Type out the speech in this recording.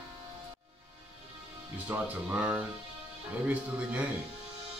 You start to learn. Maybe it's still a game.